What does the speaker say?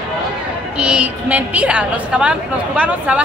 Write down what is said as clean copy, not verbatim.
Y mentira, los cubanos trabajan.